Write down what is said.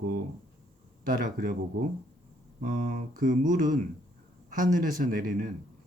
따라 그려보고 그 물은 하늘에서 내리는.